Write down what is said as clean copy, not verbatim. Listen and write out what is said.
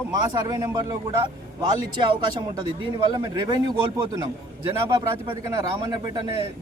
మా సర్వే నెంబర్లో కూడా వాళ్ళు ఇచ్చే అవకాశం ఉంటుంది. దీనివల్ల మేము రెవెన్యూ కోల్పోతున్నాం. జనాభా ప్రాతిపదికన రామన్నపేట అనే